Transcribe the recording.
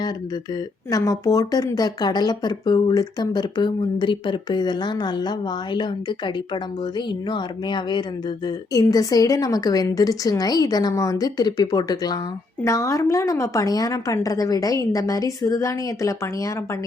இருந்தது. நம்ம போட்டிருந்த கடலைப்பருப்பு, உளுத்தம்பருப்பு, முந்திரி பருப்பு இதெல்லாம் நல்லா வாயில் வந்து கடிப்படும் போது இன்னும் அருமையாகவே இருந்தது. இந்த சைடு நமக்கு வெந்துருச்சுங்க. இதை நம்ம வந்து திருப்பி போட்டுக்கலாம். நார்மலாக நம்ம பணியாரம் பண்ணுறதை விட இந்த மாதிரி சிறுதானியத்தில் பணியாரம் பண்ணி